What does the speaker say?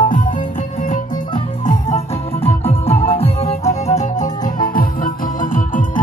(no speech)